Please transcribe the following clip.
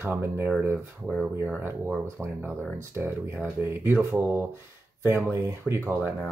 Common narrative where we are at war with one another. Instead, we have a beautiful family, what do you call that now?